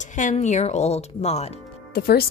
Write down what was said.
10-year-old mod. The first